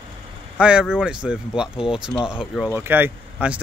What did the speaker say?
Hi everyone, it's Liam from Blackpool Automart. I hope you're all okay. And